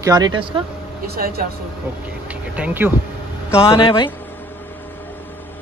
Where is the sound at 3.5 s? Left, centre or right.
Centre.